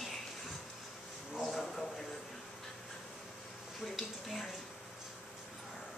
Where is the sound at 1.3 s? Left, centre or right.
Centre.